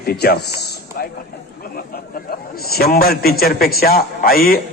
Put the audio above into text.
Teachers. 100 teacher पेक्षा आई.